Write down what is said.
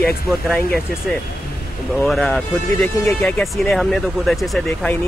Explore कराएंगे अच्छे से और खुद भी देखेंगे क्या क्या सीन है। हमने तो खुद अच्छे से देखा ही नहीं।